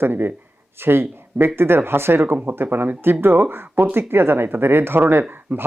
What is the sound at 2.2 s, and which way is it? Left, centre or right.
Speech, right.